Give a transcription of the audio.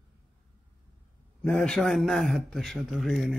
Minä sain nähdä tässä tosiaan.